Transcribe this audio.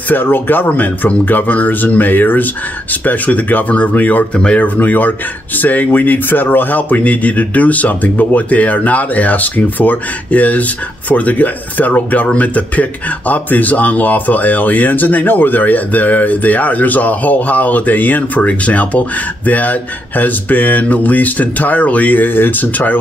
Federal government, from governors and mayors, especially the governor of New York, the mayor of New York, saying we need federal help, we need you to do something. But what they are not asking for is for the federal government to pick up these unlawful aliens, and they know where they are. There's a whole Holiday Inn, for example, that has been leased entirely. It's entirely